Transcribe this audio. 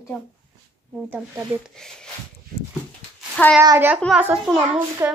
Uitam pe tabletă. Hai, Ari, acum să spun o muzică.